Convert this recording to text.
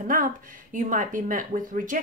Up, you might be met with rejection.